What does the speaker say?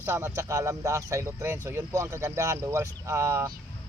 At saka lambda cyhalothrin. So yun po ang kagandahan, dual.